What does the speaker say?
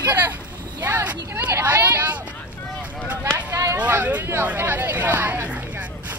Yeah, he can get a pitch. Last guy out.